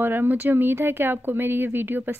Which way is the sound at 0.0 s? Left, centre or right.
Right.